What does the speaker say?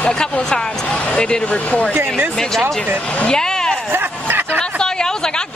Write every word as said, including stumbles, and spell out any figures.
A couple of times they did a report. They Can't miss his mentioned you. outfit. Yeah. So when I saw you, I was like, I